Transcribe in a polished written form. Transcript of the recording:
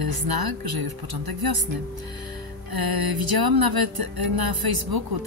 Znak, że już początek wiosny. Widziałam nawet na Facebooku.